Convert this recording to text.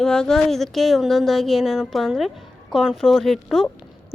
ಇವಾಗ ಇದಕ್ಕೆ ಒಂದೊಂದಾಗಿ ಏನೇನಪ್ಪ ಅಂದರೆ ಕಾರ್ನ್ಫ್ಲೋರ್ ಹಿಟ್ಟು.